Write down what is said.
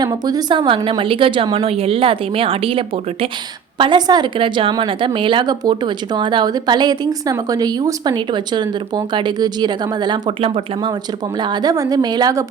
நம்ம புதுசாக வாங்கின மல்லிகை ஜாமானம் எல்லாத்தையுமே அடியில் போட்டுட்டு பழசாக இருக்கிற ஜாமானத்தை மேலாக போட்டு வச்சுட்டோம். அதாவது பழைய திங்ஸ் நம்ம கொஞ்சம் யூஸ் பண்ணிட்டு வச்சுருந்துருப்போம். கடுகு, ஜீரகம் அதெல்லாம் பொட்டலம் பொட்டலமாக வச்சுருப்போம்ல, அதை வந்து மேலாக.